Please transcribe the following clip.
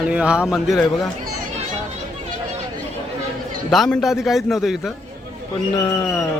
आणि हा मंदिर आहे बघा. 10 मिनटं आधी काहीच नव्हतं इथं, पण.